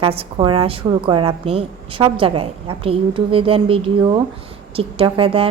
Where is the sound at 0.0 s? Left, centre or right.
Right.